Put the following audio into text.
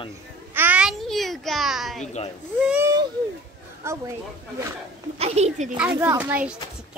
And you guys. You guys. Woo! Oh wait. I need to do I got my sticker.